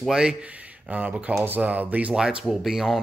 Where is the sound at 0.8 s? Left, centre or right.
Right.